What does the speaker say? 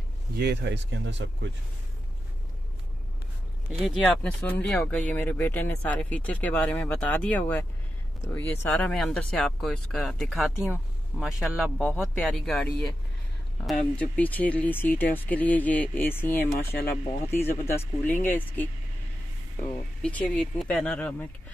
ये था इसके अंदर सब कुछ। ये जी आपने सुन लिया होगा, ये मेरे बेटे ने सारे फीचर के बारे में बता दिया हुआ है। तो ये सारा मैं अंदर से आपको इसका दिखाती हूँ। माशाल्लाह बहुत प्यारी गाड़ी है। जो पीछे वाली सीट है उसके लिए ये एसी है, माशाल्लाह बहुत ही ज़बरदस्त कूलिंग है इसकी। तो पीछे भी इतनी पैनारामिक।